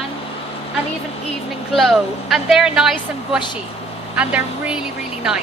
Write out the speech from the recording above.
And even Evening Glow, and they're nice and bushy and they're really, really nice.